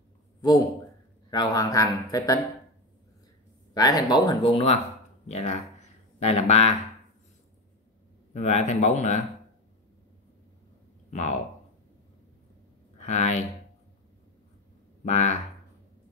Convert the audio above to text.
Vuông. Rồi hoàn thành phép tính. Vẽ thêm 4 hình vuông đúng không? Vậy là đây là 3. Vẽ thêm 4 nữa. 1 2 3.